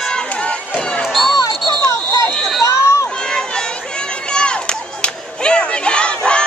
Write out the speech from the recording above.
Come on, catch the ball! Here we go! Here we go!